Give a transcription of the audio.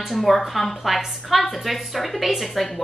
To more complex concepts, right? So start with the basics, like